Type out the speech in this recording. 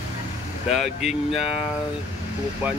Dagingnya cukup banyak.